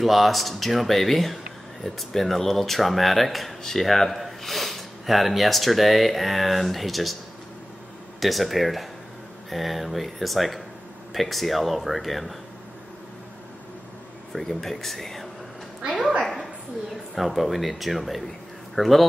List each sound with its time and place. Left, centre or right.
0.0 s speech: centre
8.2 s speech: centre
14.3 s speech: centre
16.2 s a sound: centre
17.1 s speech: centre